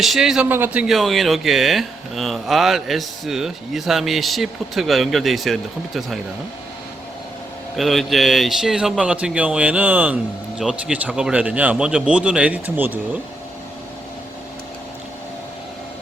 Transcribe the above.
CNC 선반 같은 경우에는 여기에 RS232C 포트가 연결되어 있어야 됩니다. 컴퓨터상이랑. 그래서 이제 CNC 선반 같은 경우에는 이제 어떻게 작업을 해야 되냐? 먼저 모드는 edit mode.